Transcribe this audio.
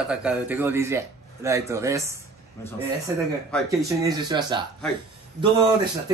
戦うテクノ DJ ライトです。お願いします。斉田君、はい。今日一緒に練習しました。はい。どうでした？